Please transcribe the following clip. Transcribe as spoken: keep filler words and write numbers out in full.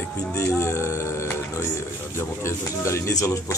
E quindi eh, noi abbiamo chiesto sin dall'inizio lo spostamento.